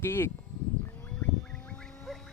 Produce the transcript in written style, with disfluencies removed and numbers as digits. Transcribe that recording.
กี้อีก